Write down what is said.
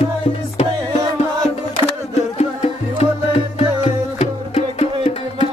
ښایسته یې ما ګوزر درته نیولی دی.